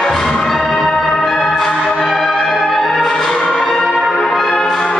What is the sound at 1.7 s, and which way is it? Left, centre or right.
Music, left.